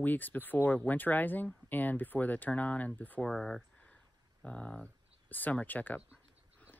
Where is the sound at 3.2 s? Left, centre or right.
Centre.